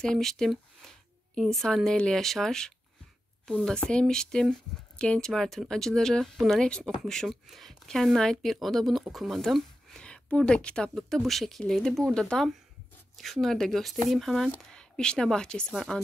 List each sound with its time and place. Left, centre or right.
0.0 s speech: centre
10.0 s a woman's voice: centre
11.2 s speech: centre
13.1 s speech: centre
14.6 s speech: centre